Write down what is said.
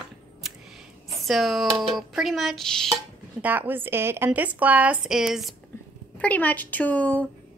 So pretty much that was it. And this glass is pretty much 2